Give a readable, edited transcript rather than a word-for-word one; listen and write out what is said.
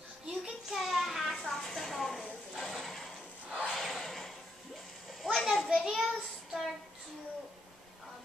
You can cut a half off the whole movie. When the video starts, you.